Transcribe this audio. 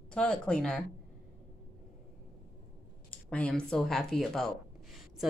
Toilet cleaner. I am so happy about. So.